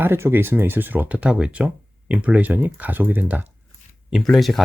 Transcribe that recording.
아래쪽에 있으면 있을수록 어떻다고 했죠? 인플레이션이 가속이 된다. 인플레이션.